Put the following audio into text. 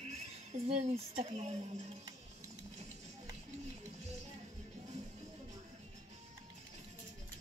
It's literally stuck in my head now.